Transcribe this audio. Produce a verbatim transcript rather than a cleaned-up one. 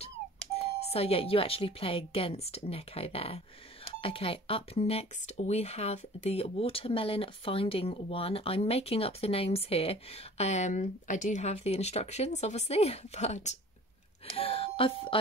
So yeah, you actually play against Neko there. Okay, up next we have the watermelon finding one. I'm making up the names here. Um, I do have the instructions, obviously, but I've,